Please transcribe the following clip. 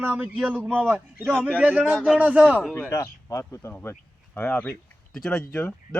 અમે ચિયા લુકમાં આવે એ તો અમે બે જણા જ જાણો છો. પિંટા, વાત પોતાનો ભાઈ. હવે આપે તું ચલા જીજો.